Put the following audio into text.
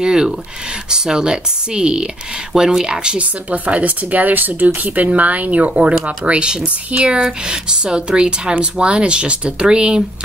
2. So let's see. When we actually simplify this together, so do keep in mind your order of operations here. So 3 times 1 is just a 3.